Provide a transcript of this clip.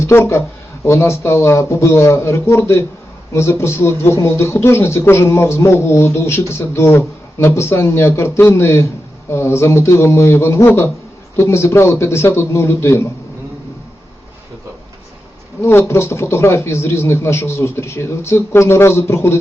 Вівторка. Вона побила рекорди. Ми запросили двох молодих художниць, і кожен мав змогу долучитися до написання картини за мотивами Ван Гога. Тут ми зібрали 51 людину. Ну от просто фотографії з різних наших зустрічей. Це кожного разу проходить.